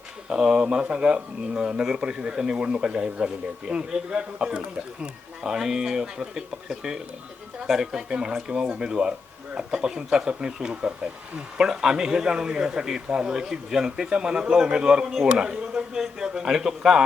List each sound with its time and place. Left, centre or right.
0.3 s speech: centre